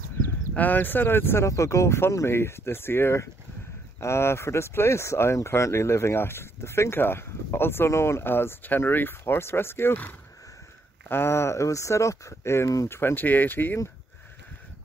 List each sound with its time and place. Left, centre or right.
0.6 s speech: left
1.5 s speech: left
11.1 s speech: left
12.8 s speech: left